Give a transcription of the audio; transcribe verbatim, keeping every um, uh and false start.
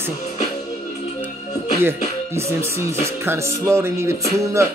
Yeah, these M Cs is kinda slow. They need a tune up.